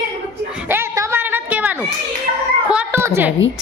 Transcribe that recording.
એ તમારે નથી કહેવાનું, ખોટું છે. કરાવી.